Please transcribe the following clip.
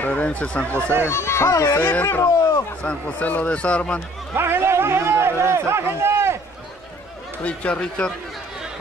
Guerrerense San José. San José entra. San José lo desarman. Unión Guerrerense con Richard.